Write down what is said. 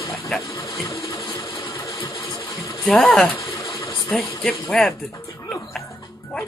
Like that. Duh! Stay, get webbed. Why